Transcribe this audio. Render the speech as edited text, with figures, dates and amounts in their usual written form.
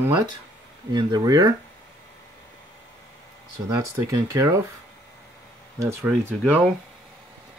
Inlet in the rear. So that's taken care of. That's ready to go.